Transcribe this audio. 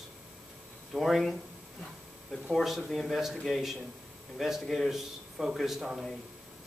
During the course of the investigation, investigators focused on a